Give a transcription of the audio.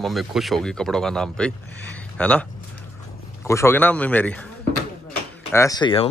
Mummy खुश होगी कपड़ों का नाम पे ही, है ना? खुश होगी ना मम्मी मेरी? ऐसे ही है।